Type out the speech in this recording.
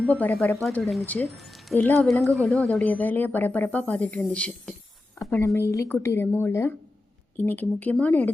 ரொம்ப பரபரப்பாக தொடங்குச்சு. எல்லா விலங்குகளும் அதோடைய வேலையை பரபரப்பாக பார்த்துட்டு இருந்துச்சு. அப்போ நம்ம எலிக்குட்டி ரெமோவில் இன்னைக்கு முக்கியமான